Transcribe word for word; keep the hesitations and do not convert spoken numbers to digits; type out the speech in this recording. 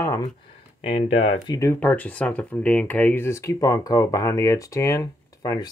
And uh, if you do purchase something from D N K, use this coupon code Behind the Edge ten to find yourself.